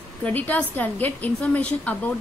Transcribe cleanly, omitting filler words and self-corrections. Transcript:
Creditors can get information about